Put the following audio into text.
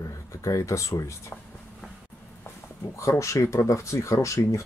какая-то совесть. Ну, хорошие продавцы, хорошие не в